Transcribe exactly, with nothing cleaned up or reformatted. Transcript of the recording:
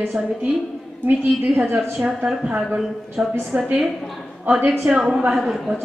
समिति मिति दुई हजार छिहत्तर फागुन छब्बिस गते, अध्यक्ष ओमबहादुर।